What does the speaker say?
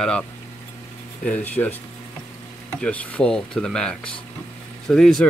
Up is just full to the max. So these are